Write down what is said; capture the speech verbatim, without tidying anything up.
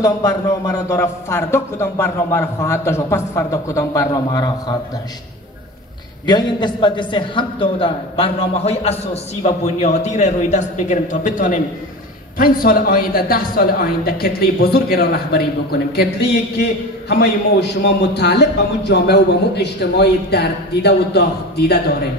کدام برنامه را داره، فردا کدام برنامه را خواهد داشت و پس فردا کدام برنامه را خواهد داشت. بیاین دست به دست هم داده برنامه های اساسی و بنیادی را روی دست بگیریم تا بتانیم پنج سال آینده، ده سال آینده کتله بزرگ را رهبری بکنیم، کتله که همه ما و شما متعلق به مو جامعه و به مو اجتماع درد دیده و داغ دیده داریم.